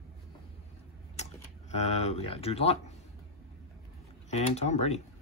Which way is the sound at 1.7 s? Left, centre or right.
Centre.